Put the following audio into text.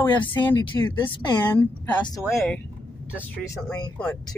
We have Sandy too. This man passed away just recently, what, 2